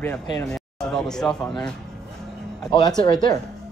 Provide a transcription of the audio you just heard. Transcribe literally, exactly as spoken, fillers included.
Being a pain in the ass with all the stuff on there. Oh, that's it right there.